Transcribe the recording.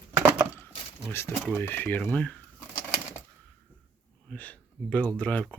Ось такої фірми. Ось Bell Drive.